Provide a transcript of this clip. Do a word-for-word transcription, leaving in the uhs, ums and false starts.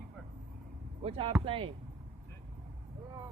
What y'all playing?